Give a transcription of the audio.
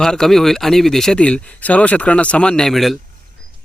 भार कमी होईल आणि देशातील सर्व शेतकऱ्यांना समान न्याय मिळेल.